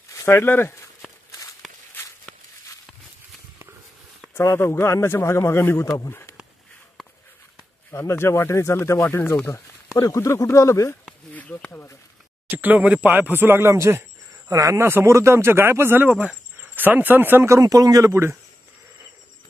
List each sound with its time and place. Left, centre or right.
0.1 s a sound: left
0.4 s speech: left
1.6 s walk: centre
4.3 s speech: left
5.9 s speech: left
7.9 s speech: left
11.3 s speech: centre
12.4 s speech: right
17.6 s a man's voice: right
18.1 s speech: right